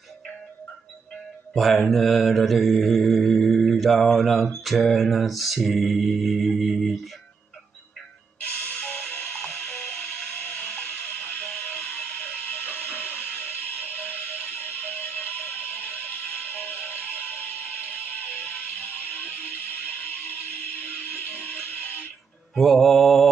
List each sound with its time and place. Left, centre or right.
1.5 s mantra: centre
8.5 s music: left
9.4 s ratchet: centre
10.4 s music: left
22.6 s mantra: centre